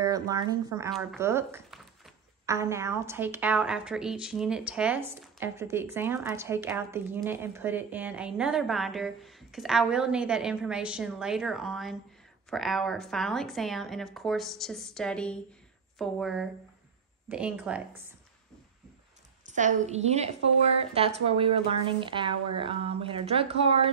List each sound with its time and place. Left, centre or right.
0.0 s a woman's voice: centre
19.5 s a woman's voice: right